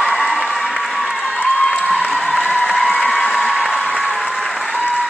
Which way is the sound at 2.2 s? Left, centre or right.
Left.